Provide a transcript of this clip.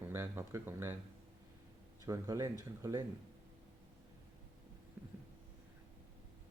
ของนางความคึกของนาง ชวนเขาเล่นชวนเขาเล่น